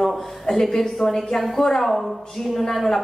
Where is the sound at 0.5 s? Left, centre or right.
Centre.